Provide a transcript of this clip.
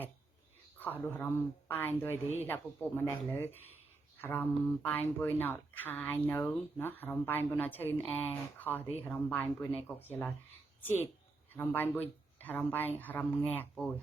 ខោះឌូរំប៉ាញដោយទីឡាពុពុមិនដែរលើរំប៉ាញពុយណោខាយនៅណារំប៉ាញពុយណោឈឿនអែខោះទីរំប៉ាញពុយណៃកុកជាឡាជីតរំប៉ាញពុយរំប៉ាញរំងាកពុយ។